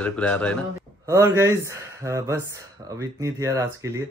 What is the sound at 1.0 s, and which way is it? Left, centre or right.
Speech, centre.